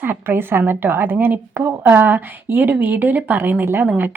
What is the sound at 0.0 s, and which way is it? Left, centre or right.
A woman's voice, right.